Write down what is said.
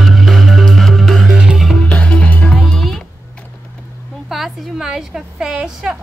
Aí, num passe de mágica, fecha.